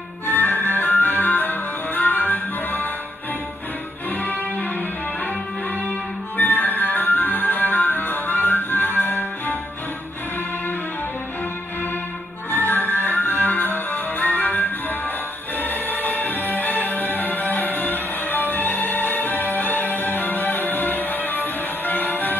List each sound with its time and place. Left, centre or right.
0.3 s music: left
4.2 s music: left
5.9 s music: left
12.4 s music: left